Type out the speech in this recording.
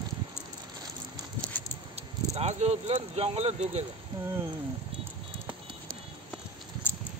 গাছে উঠলে জঙ্গলে ঢুকে যায়।